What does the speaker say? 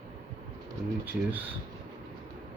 Reaches.